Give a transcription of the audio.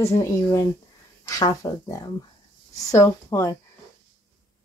Isn't even half of them. So fun.